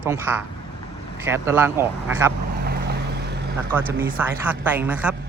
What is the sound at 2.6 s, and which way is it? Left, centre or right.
Boat, right.